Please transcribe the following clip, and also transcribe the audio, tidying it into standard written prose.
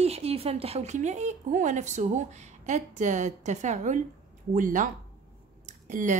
يفهم التحول الكيميائي هو نفسه التفاعل ولا.